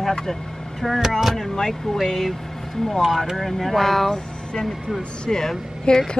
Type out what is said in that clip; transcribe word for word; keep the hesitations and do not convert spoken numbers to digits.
I have to turn around and microwave some water, and then Wow. I send it through a sieve. Here it comes.